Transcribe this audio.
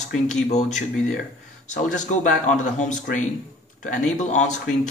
Screen keyboard should be there. So I'll just go back onto the home screen. To enable on-screen